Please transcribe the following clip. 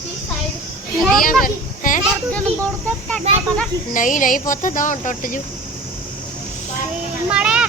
ودھیا فیر ہے۔ نہیں نہیں پت، دون ٹٹ جو۔ ماڑا۔